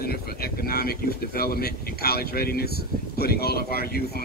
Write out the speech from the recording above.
Center for Economic Youth Development and College Readiness, putting all of our youth on.